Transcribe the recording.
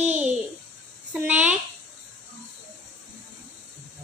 Snake.